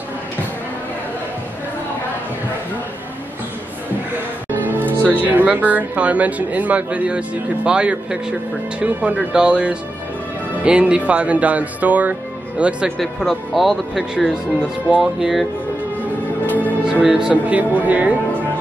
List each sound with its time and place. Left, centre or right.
4.5 s speech: right
12.9 s speech: centre
16.8 s speech: centre